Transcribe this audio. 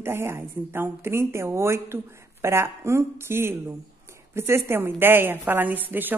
Reais. Então, 38 para 1 quilo. Pra vocês terem uma ideia, falar nisso, deixa eu